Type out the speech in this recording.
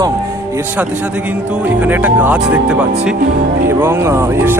এবং এর সাথে সাথে কিন্তু এখানে একটা গাছ দেখতে পাচ্ছি এবং এর।